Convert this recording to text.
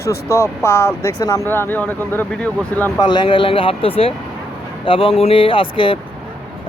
সুস্থ পা দেখছেন আপনারা, আমি অনেকক্ষণ ধরে ভিডিও করছিলাম, পা ল্যাংড়া ল্যাংড়া হাঁটতেছে এবং উনি আজকে।